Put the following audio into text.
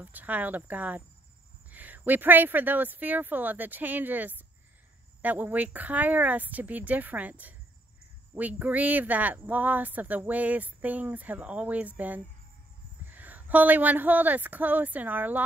Child of God. We pray for those fearful of the changes that will require us to be different. We grieve that loss of the ways things have always been. Holy One, hold us close in our